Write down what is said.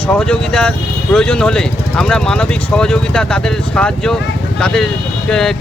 সহযোগিতার প্রয়োজন হলে আমরা মানবিক সহযোগিতা, তাদের সাহায্য, তাদের।